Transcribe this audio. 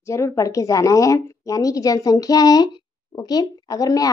जरूर पढ़ के जाना है, यानी कि जनसंख्या है। ओके, अगर मैं।